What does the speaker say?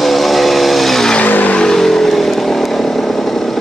(no speech)